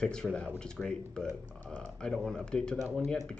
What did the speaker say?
Fix for that, which is great, but I don't want to update to that one yet because